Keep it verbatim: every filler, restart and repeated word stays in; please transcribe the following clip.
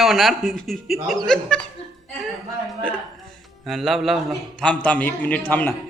होणार. हा, लाव लाव लाव, थांब थांब, एक मिनिट थांब ना.